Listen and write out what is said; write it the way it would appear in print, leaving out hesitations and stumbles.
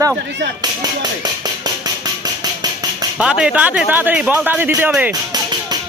দাও। তাড়াতাড়ি তাড়াতাড়ি তাড়াতাড়ি বল তাড়াতাড়ি দিতে হবে।